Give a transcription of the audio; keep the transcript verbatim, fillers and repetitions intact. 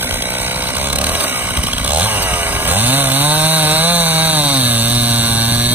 (no speech)